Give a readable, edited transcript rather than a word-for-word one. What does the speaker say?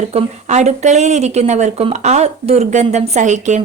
അടുക്കളയിലിരിക്കുന്നവർക്കും ആ ദുർഗന്ധം സഹിക്കേണ്ടി.